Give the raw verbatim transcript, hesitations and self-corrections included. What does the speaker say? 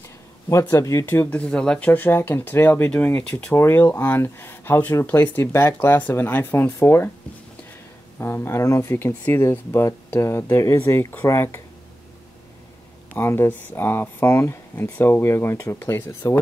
What's up YouTube, this is ElectroShack, and today I'll be doing a tutorial on how to replace the back glass of an iPhone four. Um, I don't know if you can see this, but uh, there is a crack on this uh, phone, and so we are going to replace it. So what